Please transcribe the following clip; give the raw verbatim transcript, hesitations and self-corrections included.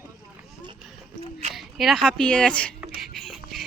এরা হাঁপিয়ে গেছে।